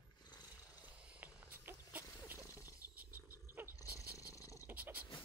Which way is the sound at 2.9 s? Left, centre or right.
Right.